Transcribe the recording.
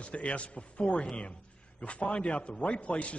To ask beforehand. You'll find out the right places.